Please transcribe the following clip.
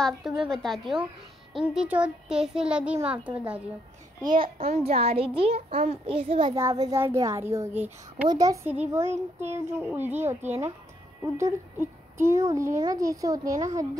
आप तो मैं बताती हूँ इनकी चोट कैसे लगी, मैं आपको बताती हूँ। ये हम जा रही थी, हम ऐसे बाजार बाजार जा रही होगी, वो उधर श्री वो इनकी जो उल्ली होती है ना, उधर इतनी उल्ली ना जैसे होती है ना हद।